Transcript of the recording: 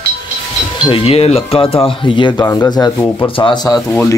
ये लक्का था, ये गांगस है, तो ऊपर साथ साथ वो।